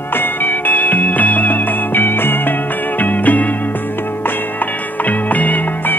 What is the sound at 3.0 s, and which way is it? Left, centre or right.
Music, left.